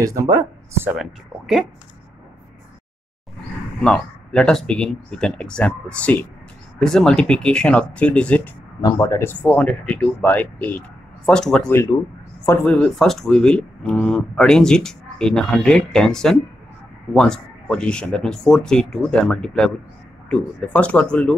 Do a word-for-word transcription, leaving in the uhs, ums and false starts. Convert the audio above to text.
Page number seventy. Okay. Now let us begin with an example. See, this is a multiplication of three digit number, that is four hundred fifty-two by eight. First what we'll do, first we will, first we will um, arrange it in a hundred, tens and ones position. That means four three two, then multiply with two. The first what we'll do,